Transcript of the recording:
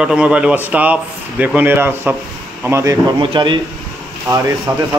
Automobile staff, দেখুন এরা সব আমাদের কর্মচারী। আর এর সাথে সাথে।